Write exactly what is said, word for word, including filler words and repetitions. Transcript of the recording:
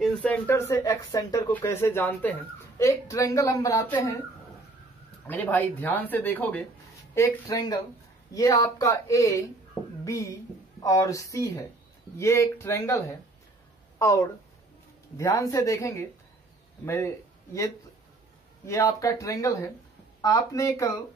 इन centre से x centre को कैसे जानते हैं। एक ट्रायंगल हम बनाते हैं, मेरे भाई ध्यान से देखोगे, एक ट्रायंगल, ये आपका ए बी और सी है, ये एक ट्रायंगल है। और ध्यान से देखेंगे, मैं ये ये आपका ट्रायंगल है। आपने कल।